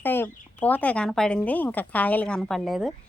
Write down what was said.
పూతే కనపడింది, ఇంకా కాయలు కనపడలేదు.